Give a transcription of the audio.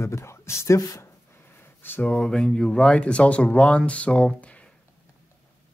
A bit stiff. So when you write, it's also round, so.